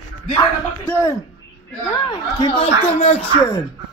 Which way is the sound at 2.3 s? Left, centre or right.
Left.